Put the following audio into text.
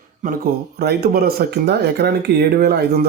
మనకు రైతు భరోసా కింద ఎకరానికి 7,500.